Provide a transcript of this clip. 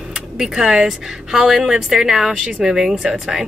Because Holland lives there now, she's moving, so it's fine.